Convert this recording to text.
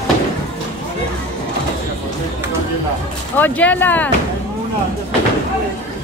Oh, Jella.